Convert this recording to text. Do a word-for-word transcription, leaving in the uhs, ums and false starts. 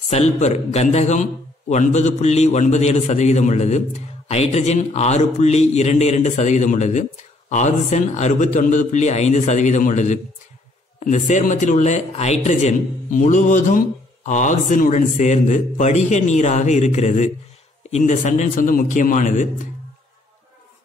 Sulphur கந்தகம் ஒன்பது புள்ளி ஒன்பது ஏழு சதவீதம் உள்ளது. ஹைட்ரஜன் ஆறு புள்ளி இரண்டு இரண்டு சதவீதம் உள்ளது. ஆக்சிஜன் அறுபத்தி ஒன்பது புள்ளி ஐந்து சதவீதம் உள்ளது. இந்த சேர்மத்தில் உள்ள ஹைட்ரஜன் முழுவதும் ஆக்சிஜனுடன் சேர்ந்து படிக நீராக இருக்கிறது. இந்த சென்டென்ஸ் வந்து முக்கியமானது.